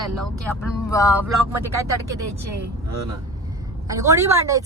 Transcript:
की आपण ब्लॉग मध्ये काय तडके द्यायचे हो ना. आणि कोणी भांडायचं.